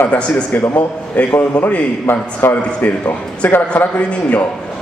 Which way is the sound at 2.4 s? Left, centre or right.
Left.